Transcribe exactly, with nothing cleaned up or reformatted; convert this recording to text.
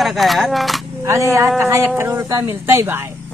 रखा यार। अरे यार कहाँ एक करोड़ रुपया मिलता ही भाई।